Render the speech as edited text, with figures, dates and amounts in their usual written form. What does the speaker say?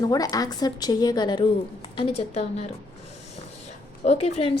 కూడా యాక్సెప్ట్ చేయగలరు అని చెప్తా ఉన్నారు. Okay friends.